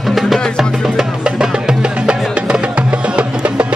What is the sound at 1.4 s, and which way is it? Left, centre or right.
Music, right.